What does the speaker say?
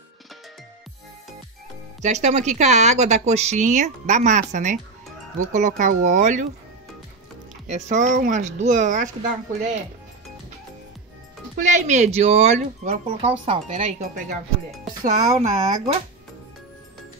Já estamos aqui com a água da coxinha, da massa, né? Vou colocar o óleo. É só umas duas, acho que dá uma colher. Uma colher e meia de óleo. Agora vou colocar o sal. Pera aí que eu vou pegar a colher. O sal na água.